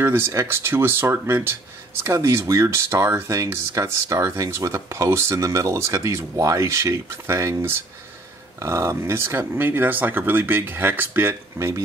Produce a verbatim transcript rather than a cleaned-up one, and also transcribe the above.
Here, this X two assortment. It's got these weird star things. It's got star things with a post in the middle. It's got these Y-shaped things. Um, it's got, maybe that's like a really big hex bit. Maybe.